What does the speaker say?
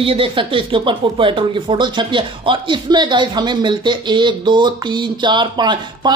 ये देख सकते हो इसके ऊपर पेट्रोल की फोटो छपी है और इसमें गाइस हमें मिलते 1 2 3 4 5।